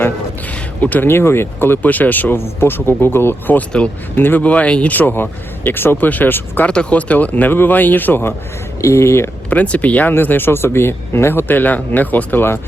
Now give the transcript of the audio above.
У Чернігові, коли пишеш в пошуку Google "хостел", не вибиває нічого. Якщо пишеш в картах "хостел", не вибиває нічого. І, в принципі, я не знайшов собі ні готеля, ні хостела.